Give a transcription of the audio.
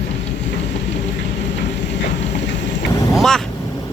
มา